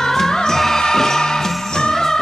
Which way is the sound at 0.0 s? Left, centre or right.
Centre.